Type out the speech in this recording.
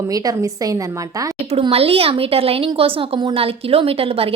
Metre miss అయిందనమాట. ఇప్పుడు మళ్ళీ ఆ మీటర్ లైనింగ్ కోసం ఒక 3-4 కిలోమీటర్లు.